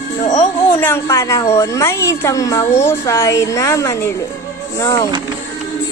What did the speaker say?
Noong unang panahon, may isang mahusay na manilinong.